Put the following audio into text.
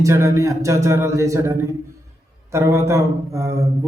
అత్యాచారాలు చేశాడని, తర్వాత.